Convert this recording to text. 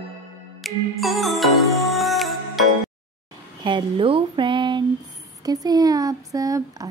Hello friends, कैसे हैं आप सब?